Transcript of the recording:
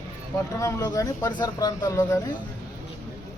పట్టణంలో కానీ పరిసర ప్రాంతాల్లో కానీ.